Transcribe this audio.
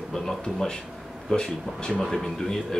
But not too much, because she must have been doing it.